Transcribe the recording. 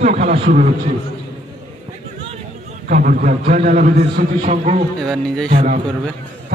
খেলা শুরু হচ্ছে। কামড়দিয়া জয়নাল আবেদিন স্মৃতি সংঘ এবার নিজেই শুট করবে।